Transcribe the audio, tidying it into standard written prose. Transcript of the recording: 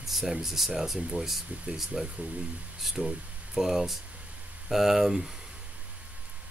Same as the sales invoice with these locally stored files.